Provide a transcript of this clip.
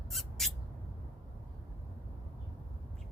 (no speech)